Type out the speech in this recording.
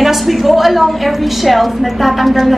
And as we go along every shelf, nagtatanggal na.